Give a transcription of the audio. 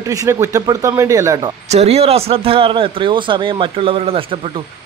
ഇലക്ട്രീഷ്യനെ കുറ്റപ്പെടുത്താൻ വേണ്ടിയല്ല കേട്ടോ, ചെറിയൊരു അശ്രദ്ധ കാരണം എത്രയോ സമയം മറ്റുള്ളവരുടെ നഷ്ടപ്പെട്ടു.